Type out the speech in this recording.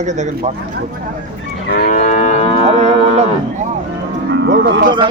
দেখেন। আরে বললাম গরুটা।